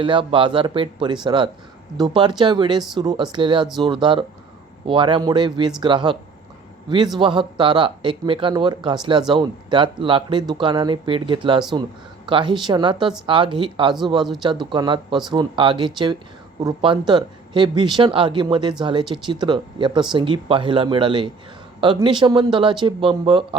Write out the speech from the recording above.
बाजारपेठ परिसरात दुपारच्या वेळेस सुरू असलेल्या जोरदार वाऱ्यामुळे वीजवाहक तारा एकमेकांवर घासल्या जाऊन त्यात लाकडी दुकानाने पेट घेतला असून काही क्षणातच आग ही आजूबाजूच्या दुकानात पसरून आगीचे रूपांतर हे भीषण आगीमध्ये झाल्याचे चित्र या प्रसंगी पाहायला मिळाले. अग्निशमन दलाचे बंब.